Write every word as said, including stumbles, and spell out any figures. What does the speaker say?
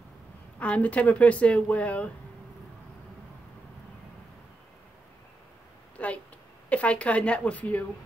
I'm the type of person where, like, if I connect with you,